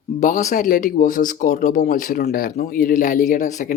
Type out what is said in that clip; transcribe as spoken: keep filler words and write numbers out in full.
Barca athletic versus Cordoba മത്സരം ഉണ്ടായിരുന്നു. ഈ ഒരു ലാലിഗയുടെ സെക്കൻഡ്.